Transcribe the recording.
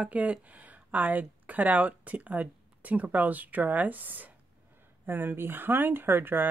Pocket, I cut out Tinkerbell's dress, and then behind her dress,